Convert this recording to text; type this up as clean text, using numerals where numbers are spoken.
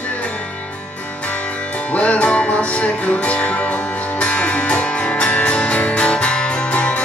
With all my circles crossed.